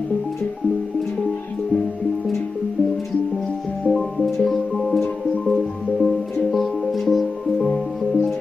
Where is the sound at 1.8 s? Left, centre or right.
Centre.